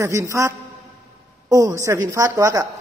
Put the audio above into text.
Xe VinFast. Ô, xe VinFast các bác ạ.